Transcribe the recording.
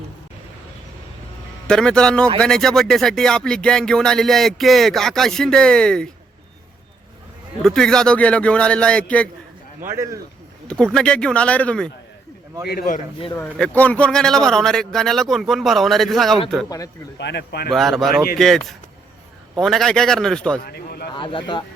तर मित्रांनो, गण्याच्या बर्थडे साठी आपली गँग घेऊन आलेली आहे केक. आकाश शिंदे, ऋत्विक जाधव गेलो घेऊन आलेला आहे केक. मॉडेल. कुठनं केक घेऊन आलाय रे तुम्ही? कोण कोण गाण्याला भरवणार आहे? गाण्याला कोण कोण भरवणार आहे ते सांगा फक्त. बर बर, ओकेच. पाहुण्या, काय काय करणार आहेस तू आज? आज आता.